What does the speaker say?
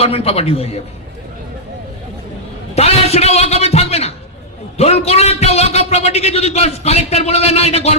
Government property হয়ে যাবে, তাহলে আর সেটা ওয়াকফে থাকবে না। ধরুন কোনো একটা ওয়াকফ প্রপার্টিকে যদি কালেক্টর বলে দেয় না এটা।